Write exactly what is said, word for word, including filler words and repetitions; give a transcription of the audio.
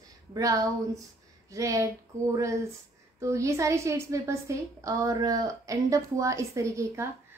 Browns, red, corals, तो ये सारे शेड्स मेरे पास थे और एंड अप हुआ इस तरीके का।